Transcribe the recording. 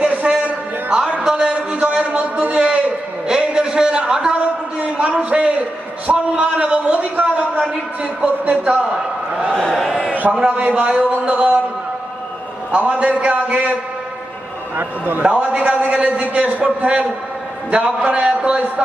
দেশের ৮ দলের বিজয়ের মধ্য দিয়ে এই দেশের 18 কোটি মানুষের সম্মান এবং অধিকার আমরা নিশ্চিত করতে চাই। সংগ্রামী ভাই ও বন্ধুগণ, আমাদেরকে আগে দাওয়াতি কাজে গেলে জিজ্ঞেস করতেন যে আপনারা এত।